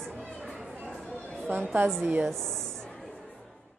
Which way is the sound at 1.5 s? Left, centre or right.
Right.